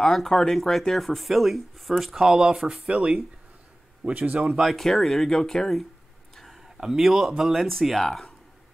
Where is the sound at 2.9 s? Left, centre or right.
Right.